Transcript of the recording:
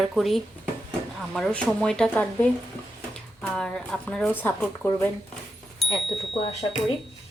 করি, আমারও সময়টা কাটবে আর আপনারাও সাপোর্ট করবেন, এতটুকু আশা করি।